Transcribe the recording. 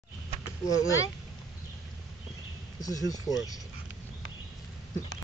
Well, look. This is his forest.